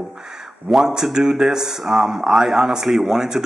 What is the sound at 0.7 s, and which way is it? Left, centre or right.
Speech, centre.